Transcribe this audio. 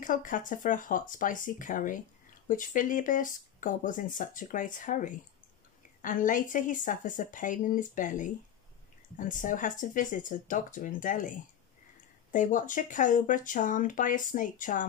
Calcutta for a hot, spicy curry, which Philibus gobbles in such a great hurry. And later he suffers a pain in his belly, and so has to visit a doctor in Delhi. They watch a cobra charmed by a snake charmer.